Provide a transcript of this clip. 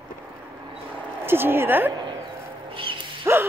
Did you hear that?